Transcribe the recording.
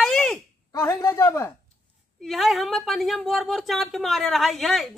काहे ले जाबे? यह हमें पनिया में बोर बोर चाप के मारे रहा है।